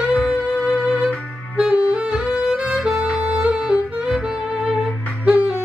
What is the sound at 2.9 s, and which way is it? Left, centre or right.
Music, right.